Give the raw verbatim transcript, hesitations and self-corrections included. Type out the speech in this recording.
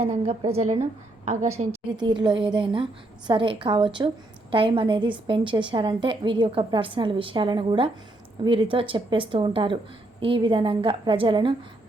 విధంగా ప్రజలను ఆకర్షించే తీరులో ఏదైనా సరే కావచ్చు, టైం అనేది స్పెండ్ చేశారంటే వీరి యొక్క పర్సనల్ విషయాలను కూడా వీరితో చెప్పేస్తూ ఉంటారు. ఈ విధానంగా ప్రజలను.